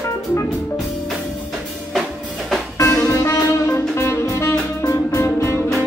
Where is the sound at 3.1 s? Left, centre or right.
Left.